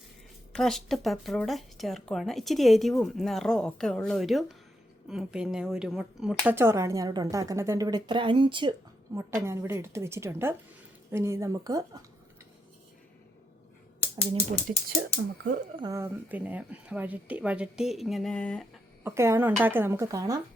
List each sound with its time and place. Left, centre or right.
0.5 s speech: centre
15.7 s speech: centre
19.0 s speech: centre